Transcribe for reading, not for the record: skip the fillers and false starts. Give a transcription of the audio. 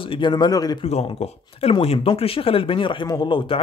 Eh bien le malheur il est plus grand encore. المهم, donc le Cheikh Al-Albani رحمه الله.